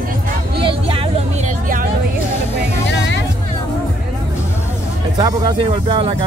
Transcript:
Y el diablo, mira el diablo, hijo, no le pueden hacer. El sapo casi golpeaba la cabeza.